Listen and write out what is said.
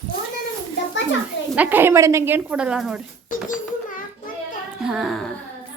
ನಾ ಕೈ ಮಾಡಿ ನಂಗೆ ಏನು ಕೊಡಲ್ಲ ನೋಡ್ರಿ. ಹಾಂ.